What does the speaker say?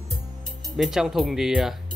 Bên trong thùng thì